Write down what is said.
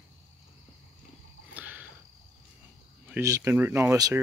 He's just been rooting all this here.